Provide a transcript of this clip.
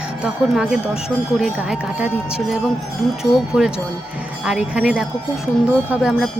তখন মাকে দর্শন করে গায়ে কাটা দিচ্ছিল এবং দু চোখ ভরে জল। আর এখানে দেখো খুব সুন্দরভাবে আমরা।